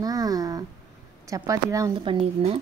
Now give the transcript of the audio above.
சப்பாத்தி தான் வந்து பண்ணியிருந்தேன்.